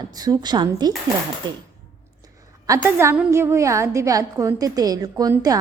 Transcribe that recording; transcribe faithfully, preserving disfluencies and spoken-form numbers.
सुख शांती राहते. आता जाणून घेऊया दिव्यात कोणते तेल कोणत्या.